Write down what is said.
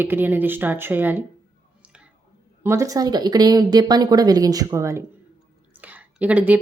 ప్రక్రియ అనేది స్టార్ట్ చేయాలి. మొదటిసారిగా ఇక్కడ దీపాన్ని కూడా వెలిగించుకోవాలి. ఇక్కడ.